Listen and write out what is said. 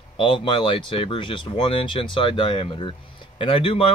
All of my lightsabers just 1 inch inside diameter. And I do my